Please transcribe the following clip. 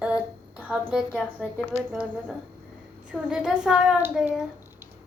Evet, Hamlet kıyafetimin önüne. Şimdi de Sayan'dayım.